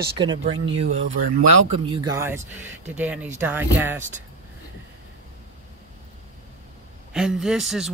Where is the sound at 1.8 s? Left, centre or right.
Centre.